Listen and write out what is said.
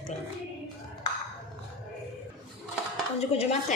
கொஞ்சம் கொஞ்சமாக.